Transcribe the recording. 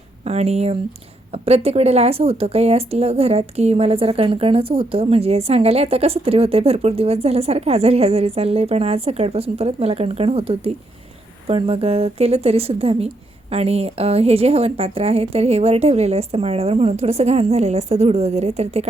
आणि प्रत्येक वेळेला असं होतं, काही असलं घरात की मला जरा कणकणच होतं, म्हणजे सांगायला आता कसं तरी होतं, भरपूर दिवस झालं सारखं आजारी आजारी चाललं आहे, पण आज सकाळपासून परत मला कणकण होत होती. पण मग केलं तरीसुद्धा मी. आणि हे जे हवन पात्र आहे तर हे वर ठेवलेलं असतं माळावर, म्हणून थोडंसं घाण झालेलं असतं, धूळ वगैरे, तर ते.